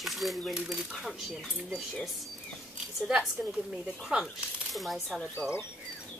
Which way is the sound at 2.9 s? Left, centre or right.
Centre.